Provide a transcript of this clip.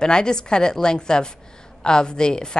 And I just cut it length of the